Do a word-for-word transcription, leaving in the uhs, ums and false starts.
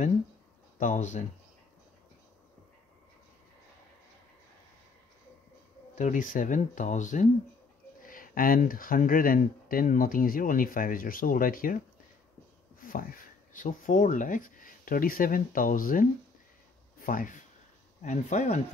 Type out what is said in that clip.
thousand, thirty-seven thousand and hundred and ten, nothing is here, only five is here. So we'll write here five. So four lakhs thirty-seven thousand five and five and five.